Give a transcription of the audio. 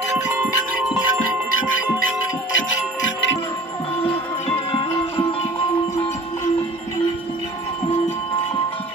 (no speech)